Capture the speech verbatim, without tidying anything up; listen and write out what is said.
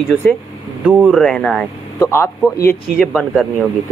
चीज़ों से दूर रहना है। तो आपको ये चीज़ें बंद करनी होगी। तो।